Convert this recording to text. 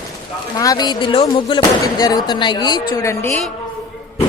మా వీధిలో ముగ్గుల పోటీలు జరుగుతున్నాయి చూడండి.